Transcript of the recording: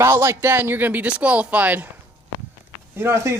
About like that, and you're going to be disqualified. You know, I think.